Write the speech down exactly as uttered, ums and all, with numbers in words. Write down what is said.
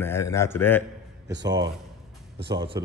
And after that, it's all, it's all to the